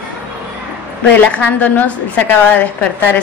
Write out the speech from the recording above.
Relajándonos, se acaba de despertar.